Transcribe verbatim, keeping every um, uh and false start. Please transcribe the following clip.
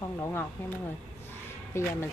Con độ ngọt nha mọi người. Bây giờ mình.